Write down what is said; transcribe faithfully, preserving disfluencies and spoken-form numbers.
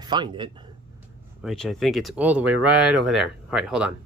Find it, which I think it's all the way right over there. All right, hold on.